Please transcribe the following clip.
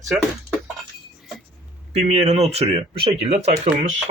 Pim yerine oturuyor. Bu şekilde takılmış.